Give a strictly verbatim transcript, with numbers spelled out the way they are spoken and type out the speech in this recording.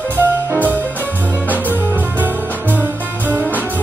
(no speech)